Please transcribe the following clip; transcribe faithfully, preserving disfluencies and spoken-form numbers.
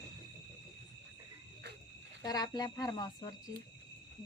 तर आपल्या फार्म हाऊसवरची.